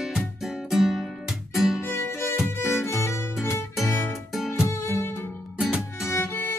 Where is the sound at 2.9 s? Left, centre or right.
Left.